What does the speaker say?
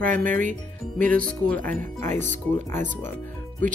Primary, middle school, and high school as well.